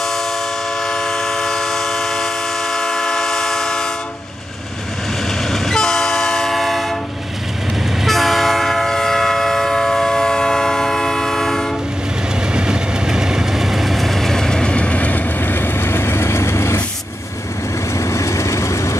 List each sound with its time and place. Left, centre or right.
0.8 s train: centre
5.5 s train: centre
8.0 s train: centre
12.5 s vehicle: centre; by 16.8 s left
17.9 s vehicle: left